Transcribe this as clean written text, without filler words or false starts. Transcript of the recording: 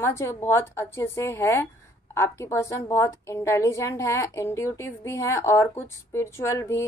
बहुत अच्छे से है। आपकी पर्सन बहुत इंटेलिजेंट है, इंट्यूटिव भी है और कुछ स्पिरिचुअल भी।